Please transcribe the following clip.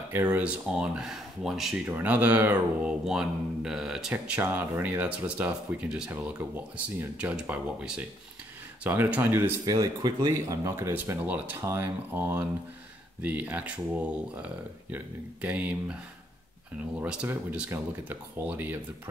Errors on one sheet or another, or one tech chart or any of that sort of stuff. We can just have a look at what, judge by what we see. So I'm going to try and do this fairly quickly. I'm not going to spend a lot of time on the actual game and all the rest of it. We're just going to look at the quality of the